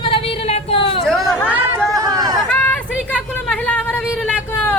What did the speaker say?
అమరవీరులకు జోహార్. శ్రీకాకుళం మహిళా అమరవీరులకు.